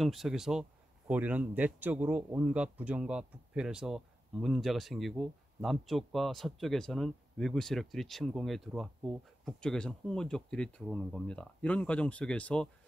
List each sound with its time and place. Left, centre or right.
0.0 s a man's voice: centre